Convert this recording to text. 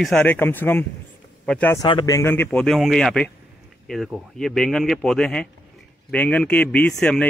सारे कम से कम 50-60 बैंगन के पौधे होंगे यहाँ पे। ये देखो, ये बैंगन के पौधे हैं। बैंगन के बीज से हमने।